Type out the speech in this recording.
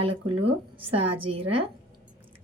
యాలకులు, సాజీర.